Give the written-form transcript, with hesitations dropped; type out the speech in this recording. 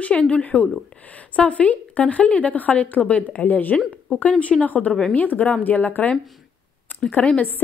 عنده الحلول. صافي كنخلي داك الخليط البيض على جنب، وكنمشي ناخذ 400 غرام ديال la crème، الكريمة.